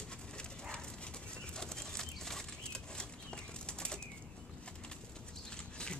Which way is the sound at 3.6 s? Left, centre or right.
Centre.